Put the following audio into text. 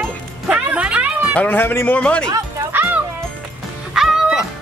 Put the money. I don't have any more money. Oh, no. Oh. Oh.